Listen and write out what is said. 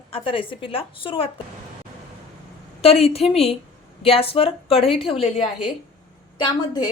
आता रेसिपीला सुरुवात करू. तर इथे मी गॅसवर कढई ठेवलेली आहे, त्यामध्ये.